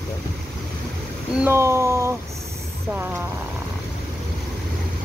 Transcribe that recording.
Nossa!